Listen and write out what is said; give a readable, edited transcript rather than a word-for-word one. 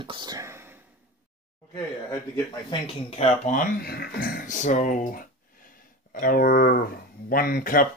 Next. Okay, I had to get my thinking cap on. So our 1 cup